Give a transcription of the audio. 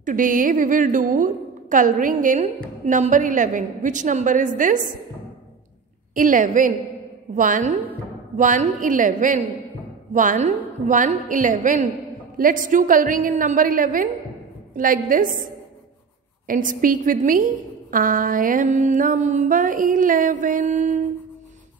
Today we will do coloring in number 11. Which number is this? 11. 1, 1, 11. 1, 1, 11. Let's do coloring in number 11 like this and speak with me. I am number 11.